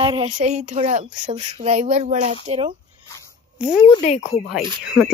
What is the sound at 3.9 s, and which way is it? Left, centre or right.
Speech, left.